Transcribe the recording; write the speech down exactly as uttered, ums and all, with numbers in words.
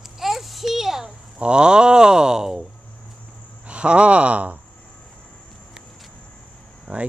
It's here. Oh. Ha. I